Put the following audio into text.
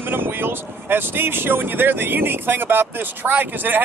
Aluminum wheels. As Steve's showing you there, the unique thing about this trike is it